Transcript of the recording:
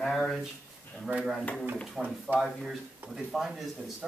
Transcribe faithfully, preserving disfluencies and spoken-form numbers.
Marriage, and right around here we have twenty-five years. What they find is that it starts